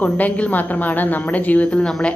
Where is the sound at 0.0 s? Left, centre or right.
Left.